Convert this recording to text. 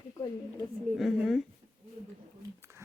Прикольно браслет. Угу.